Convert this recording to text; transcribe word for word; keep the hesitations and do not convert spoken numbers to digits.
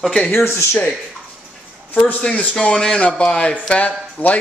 Okay, here's the shake. First thing that's going in, I buy fat, light.